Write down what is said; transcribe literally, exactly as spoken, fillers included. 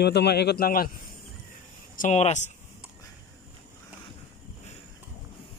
Hindi mo ito maikot ng kan. Isang oras.